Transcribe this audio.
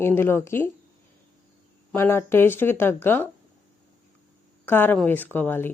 ఇందులోకి మన టేస్ట్కి తగ్గ కారం వేసుకోవాలి.